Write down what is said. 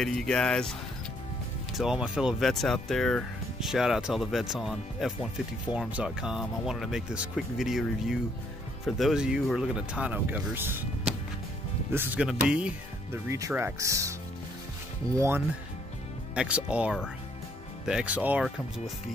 To you guys, to all my fellow vets out there, shout out to all the vets on f150forums.com. I wanted to make this quick video review for those of you who are looking at tonneau covers. This is going to be the Retrax 1 XR. The XR comes with the